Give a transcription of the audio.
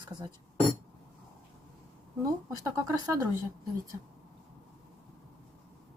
Сказати. Ну, ось така краса, друзі. Дивіться.